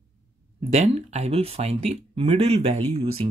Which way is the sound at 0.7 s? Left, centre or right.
Right.